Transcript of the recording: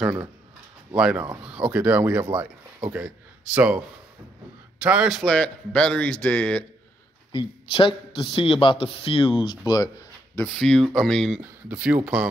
Turn the light on. Okay, down we have light. Okay, so tires flat, battery's dead. He checked to see about the fuse, but the fuel pump.